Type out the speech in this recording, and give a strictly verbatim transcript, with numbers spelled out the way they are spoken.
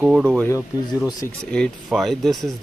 Code over here P zero six eight five. This is